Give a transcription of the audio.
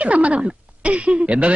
സമ്മതമാണ്. എന്താ?